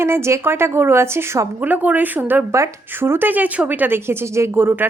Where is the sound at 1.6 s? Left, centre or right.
Right.